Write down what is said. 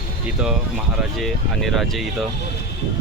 इथं महाराजे आणि राजे इथं.